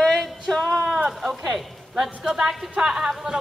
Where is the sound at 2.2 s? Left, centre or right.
Right.